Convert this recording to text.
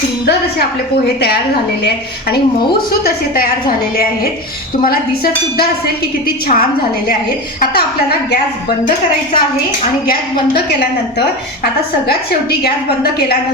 सुंदर असे आपले पोहे तयार झालेले आहेत आणि मऊसूत असे तयार झालेले आहेत. तुम्हाला दिसत सुद्धा असेल की किती छान झालेले आहेत. आता आपल्याला गॅस बंद करायचा आहे आणि गॅस बंद केल्यानंतर आता सगळ्यात शेवटी गॅस बंद केल्यानंतर.